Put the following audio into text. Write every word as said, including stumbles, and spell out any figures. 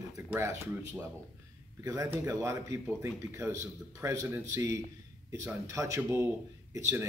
At the grassroots level. Because I think a lot of people think because of the presidency, it's untouchable, it's in a